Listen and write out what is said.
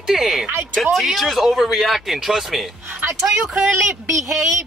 The teacher's overreacting, trust me. I told you clearly, behave.